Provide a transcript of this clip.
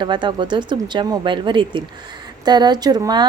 सर्वात अगोदर तुमच्या मोबाईलवर येतील. तर चुरमा.